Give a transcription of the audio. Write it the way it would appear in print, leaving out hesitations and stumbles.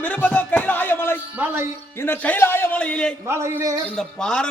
இருப்பதோ கைலாய மலை. மலை. இந்த கைலாய மலையிலே மலையிலே இந்த பாறை.